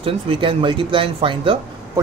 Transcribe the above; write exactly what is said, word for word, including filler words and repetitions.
We can multiply and find the